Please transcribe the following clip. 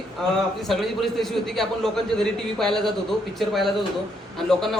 आपली सगळ्यांची परिस्थिती अशी होती की आपण लोकांच्या घरी टीव्ही पाहायला जात होतो, पिक्चर पाहायला जात होतो आणि लोकांना.